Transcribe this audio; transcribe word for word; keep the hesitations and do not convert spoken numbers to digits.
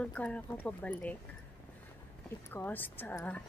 Car ako pabalik. It cost uh,